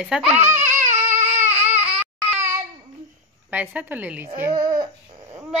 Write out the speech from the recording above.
पैसा तो ले लीजिए।